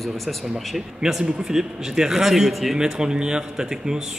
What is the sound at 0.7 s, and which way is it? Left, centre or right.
Speech, centre.